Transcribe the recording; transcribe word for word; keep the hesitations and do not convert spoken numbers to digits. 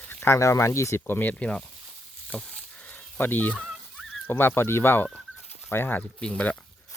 ข้างละประมาณยี่สิบกว่าเมตรพี่น้อง ก็ พอดี ผมว่าพอดีว่าว ร้อยห้าสิบวิ่งไปแล้ว